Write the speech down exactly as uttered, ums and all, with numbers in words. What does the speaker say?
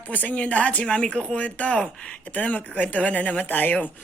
Po sa inyo lahat, si Mami Kuku ito. Ito na, magkukwentuhan na naman tayo.